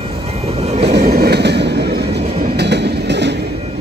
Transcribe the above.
(no speech)